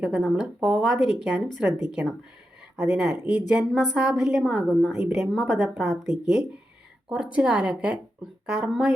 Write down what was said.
നമ്മൾ പോവാതിരിക്കാനും ശ്രദ്ധിക്കണം. അതിനാൽ ഈ ജന്മസാഫല്യമാകുന്ന ഈ ബ്രഹ്മപദപ്രാപ്തിക്ക് കുറച്ചു കാലമൊക്കെ കർമ്മ.